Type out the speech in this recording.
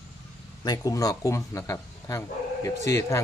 ในกลุ่มนอกกลุ่มนะครับทาง FC ทาง